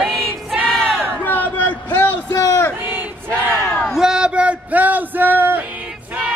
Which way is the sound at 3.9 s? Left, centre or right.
Centre.